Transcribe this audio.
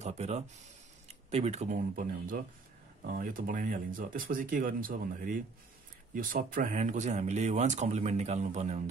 थपेर त्यही बिटको बनाउनु पर्ने हुन्छ। यो त बनाइ नै हालिन्छ। त्यसपछि के गरिन्छ भन्दाखेरि यो सबट्राहेन्डको चाहिँ हामीले वान्स कम्प्लिमेन्ट निकाल्नु पर्ने हुन्छ।